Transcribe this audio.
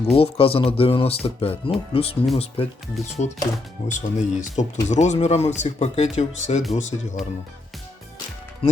Було вказано 95, ну, плюс-мінус 5% ось вони є. Тобто з розмірами в цих пакетів все досить гарно.